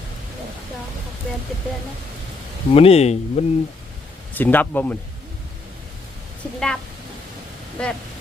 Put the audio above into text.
เดือน 2 6 เดือน 7 เดือนนะ. มื้อนี้มันสินดับบ่มื้อนี้? ສິນດັບ ແບບ